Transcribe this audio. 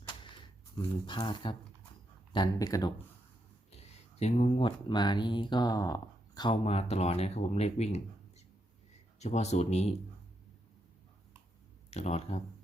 มันพลาดครับ ดันไปกระดก ถึงงวดมานี้ก็เข้ามาตลอดเลยครับผมเลขวิ่ง เฉพาะสูตรนี้ ตลอดครับ